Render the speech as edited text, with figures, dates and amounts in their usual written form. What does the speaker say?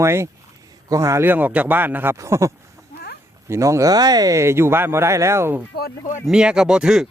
วยก็หาเรื่องออกจากบ้านนะครับ พี่น้องเอ้ย อยู่บ้านบ่ได้แล้ว เมียก็บ่ถึก